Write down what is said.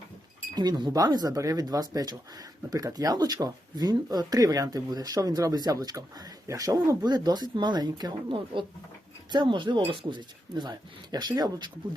І він губами забере від вас печиво. Наприклад, яблучко, він три варіанти буде, що він зробить з яблучком. Якщо воно буде досить маленьке, ну от це можливо розкусить, не знаю. Якщо яблучко буде